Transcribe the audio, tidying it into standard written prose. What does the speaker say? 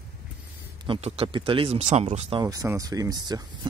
Тобто капіталізм сам розставив все на свої місця.